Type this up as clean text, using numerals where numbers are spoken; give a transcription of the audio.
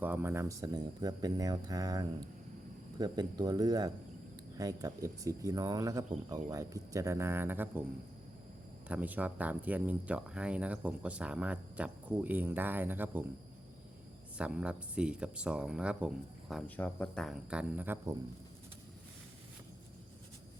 ก็เอามานำเสนอเพื่อเป็นแนวทาง เพื่อเป็นตัวเลือก ให้กับ FC พี่น้องนะครับผมเอาไว้พิจารณานะครับผม ถ้าไม่ชอบตามที่แอดมินเจาะให้นะครับผมก็สามารถจับคู่เองได้นะครับผม สำหรับ 4 กับ 2 นะครับผมความชอบก็ต่างกันนะครับผม